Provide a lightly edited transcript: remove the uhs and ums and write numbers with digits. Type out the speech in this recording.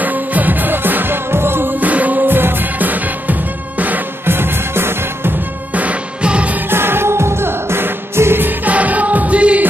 Comme la ronde, tu t'agrandis.